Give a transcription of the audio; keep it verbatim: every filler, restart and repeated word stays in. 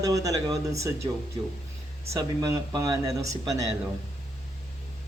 Natawa talaga ako dun sa joke joke. Sabi mga pa nga na si Panelo.